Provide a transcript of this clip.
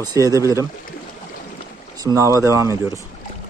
Tavsiye edebilirim. Şimdi ava devam ediyoruz.